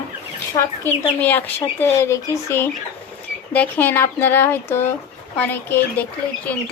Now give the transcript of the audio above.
সব কিন্তু আমি একসাথে রেখেছি। দেখেন, আপনারা হয়তো অনেকেই দেখলেই চিনতে।